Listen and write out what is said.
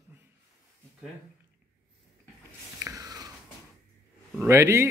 Okay. Ready?